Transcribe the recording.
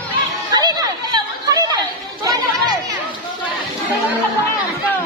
Karina! Karina!